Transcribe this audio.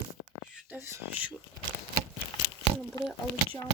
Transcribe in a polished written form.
Şunu buraya alacağım.